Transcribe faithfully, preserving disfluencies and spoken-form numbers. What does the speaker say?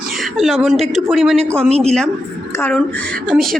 লবণটা একটু পরিমাণে কমই দিলাম, কারণ আমি সে।